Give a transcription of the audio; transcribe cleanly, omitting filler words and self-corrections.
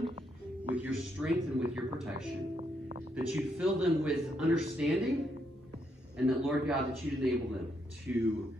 With your strength and with your protection, that you fill them with understanding, and that, Lord God, that you'd enable them to